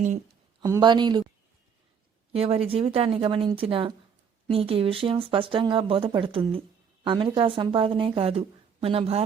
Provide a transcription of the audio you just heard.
అంబానీలు ఎవరి జీవితాన్ని గమనించినా నీకీ విషయం స్పష్టంగా బోధపడుతుంది. అమెరికా సంపాదనే కాదు, మన